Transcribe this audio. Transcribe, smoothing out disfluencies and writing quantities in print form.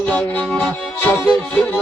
Sakın.